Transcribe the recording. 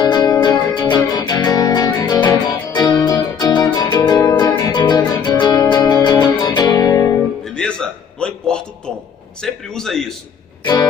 Beleza? Não importa o tom. Sempre usa isso.